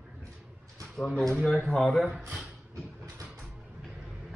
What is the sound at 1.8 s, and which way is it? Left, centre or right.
Speech, centre.